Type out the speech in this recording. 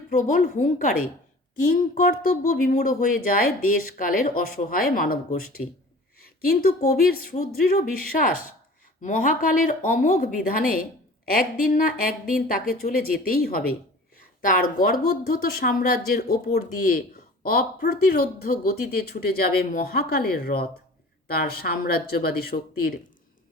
প্রবল হুঙ্কারে কিংকর্তব্য বিমূঢ় হয়ে যায় দেশকালের অসহায় মানবগোষ্ঠী। কিন্তু কবির সুদৃঢ় বিশ্বাস, মহাকালের অমোঘ বিধানে একদিন না একদিন তাকে চলে যেতেই হবে। তার গর্বোদ্ধত সাম্রাজ্যের ওপর দিয়ে অপ্রতিরোধ্য গতিতে ছুটে যাবে মহাকালের রথ। তার সাম্রাজ্যবাদী শক্তির।